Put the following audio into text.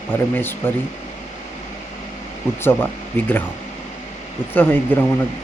పరమేశ్వరి ఉత్సవ విగ్రహం. ఉత్సవ విగ్రహం.